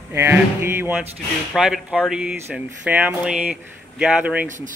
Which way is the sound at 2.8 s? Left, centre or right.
Right.